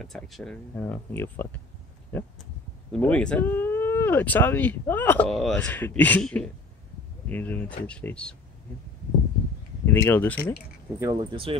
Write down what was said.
Attack shit. I don't give a fuck. Yeah. It's moving its head. Oh, it's saw me. Oh, that's creepy as shit. You zoom into his face. You think it'll do something? Think it'll look this way?